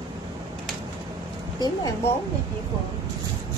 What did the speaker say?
Tím hàng 4 cho chị Phượng.